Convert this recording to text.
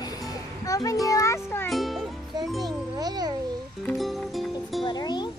Open your last one. It's something glittery. It's glittery?